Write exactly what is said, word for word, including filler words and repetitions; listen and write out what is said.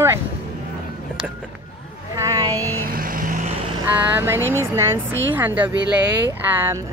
All right. Hi. Uh, my name is Nancy Handabile. Um,